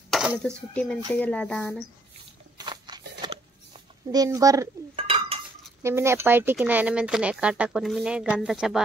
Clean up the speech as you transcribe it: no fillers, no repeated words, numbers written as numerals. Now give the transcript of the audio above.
Ale do suti mente gele adana. Din bhar nimine paiti kena, ena mente ne kata ko nimine ganda chaba.